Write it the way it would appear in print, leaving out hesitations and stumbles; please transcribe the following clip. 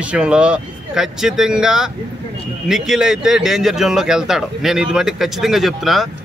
విషయంలో ఖచ్చితంగా నిఖిల్ అయితే డేంజర్ జోన్లోకి వెళ్తాడు. నేను ఇది మట్టి ఖచ్చితంగా చెప్తున్నా.